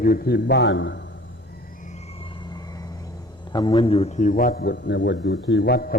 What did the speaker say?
อยู่ที่บ้าน ทำเหมือนอยู่ที่วัดบวชในบวชอยู่ที่วัดท